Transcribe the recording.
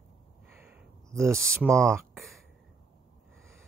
The Smock.